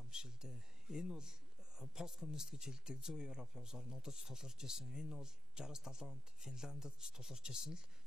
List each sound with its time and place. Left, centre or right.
0.1 s speech: right